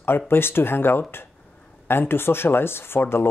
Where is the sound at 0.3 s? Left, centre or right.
Left.